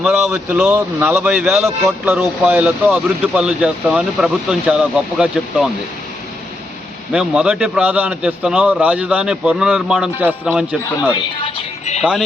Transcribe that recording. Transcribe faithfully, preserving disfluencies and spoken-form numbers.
అమరావతిలో నలభై వేల కోట్ల రూపాయలతో అభివృద్ధి పనులు చేస్తామని ప్రభుత్వం చాలా గొప్పగా చెప్తా ఉంది. మేము మొదటి ప్రాధాన్యత ఇస్తున్నాం, రాజధాని పునర్నిర్మాణం చేస్తున్నామని చెప్తున్నారు. కానీ.